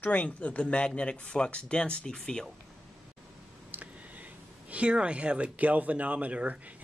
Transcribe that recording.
Strength of the magnetic flux density field. Here I have a galvanometer.